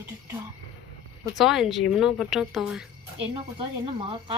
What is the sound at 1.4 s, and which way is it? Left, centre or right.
Speech, centre.